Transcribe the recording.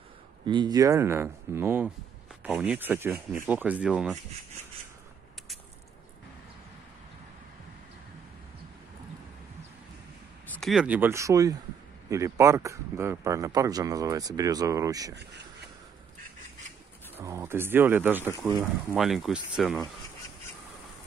Не идеально, но вполне, кстати, неплохо сделано. Сквер небольшой, или парк, да, правильно, парк же называется, Березовая роща. Вот, и сделали даже такую маленькую сцену.